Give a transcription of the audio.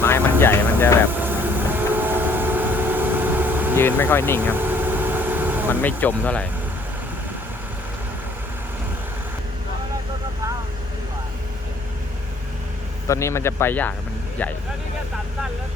ไม้มันใหญ่มันจะแบบ ยืนไม่ค่อยนิ่งครับ มันไม่จมเท่าไหร่ ตอนนี้มันจะไปยากมันใหญ่